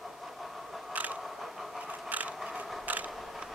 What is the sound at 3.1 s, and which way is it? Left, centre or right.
Mechanisms, centre.